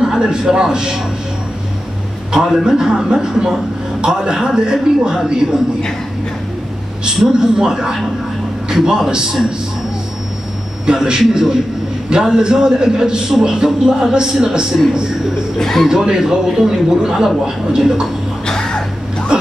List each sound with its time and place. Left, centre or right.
0.0 s a man's voice: centre
2.3 s a man's voice: centre
7.1 s a man's voice: centre
11.1 s a man's voice: centre
15.6 s speech: centre
15.9 s a man's voice: centre
18.4 s a sound: centre